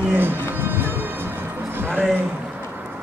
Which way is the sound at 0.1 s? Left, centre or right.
Right.